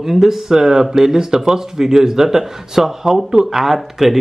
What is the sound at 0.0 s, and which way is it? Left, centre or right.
Speech, centre.